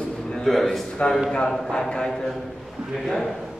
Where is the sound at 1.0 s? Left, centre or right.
Centre.